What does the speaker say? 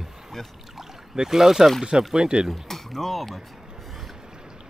Yes. The clouds have disappointed me. No, but.